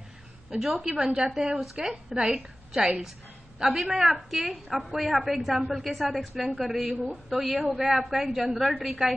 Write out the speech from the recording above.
जो कि बन जाते हैं उसके राइट चाइल्ड्स। अभी मैं आपको यहाँ पे एग्जाम्पल के साथ एक्सप्लेन कर रही हूँ। तो ये हो गया आपका एक जनरल ट्री का।